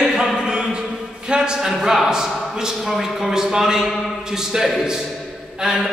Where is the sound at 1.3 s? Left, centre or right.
Centre.